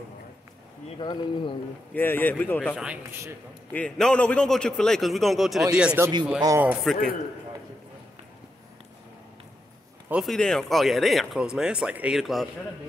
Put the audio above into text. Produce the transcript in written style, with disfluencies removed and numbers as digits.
Yeah, I know you hungry. Yeah, we gonna talk. I ain't shit, bro. Yeah. No, we gonna go Chick-fil-A because we gonna go to the DSW freaking. Hopefully they don't. Oh yeah, they ain't closed, man. It's like 8 o'clock.